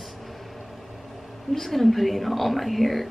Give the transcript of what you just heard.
I'm just gonna put it in all my hair.